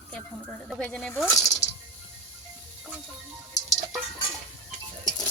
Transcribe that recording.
কে phone করে ভেজে নেব।